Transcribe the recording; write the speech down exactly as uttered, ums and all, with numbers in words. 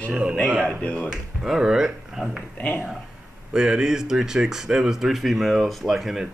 Shit, they gotta deal with it. All right. I was like, damn. But yeah, these three chicks, there was three females, like in their